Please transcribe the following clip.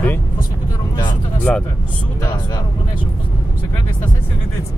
A fost făcută român 100%. Vlad. 100% românești. Se crede asta, stai să vedeți.